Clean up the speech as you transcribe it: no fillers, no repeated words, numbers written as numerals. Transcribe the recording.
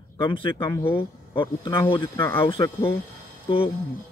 कम से कम हो और उतना हो जितना आवश्यक हो, तो।